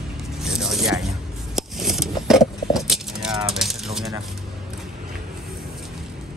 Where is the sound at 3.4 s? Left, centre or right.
Centre.